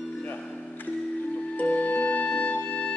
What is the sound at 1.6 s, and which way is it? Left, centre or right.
Music, left.